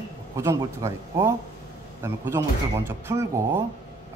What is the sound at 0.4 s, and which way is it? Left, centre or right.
A man's voice, centre.